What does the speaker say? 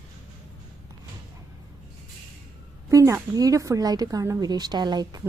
പിന്നെ വീഡിയോ ഫുള്ളായിട്ട് കാണണം. വീഡിയോ ഇഷ്ടമായ ലൈക്ക്.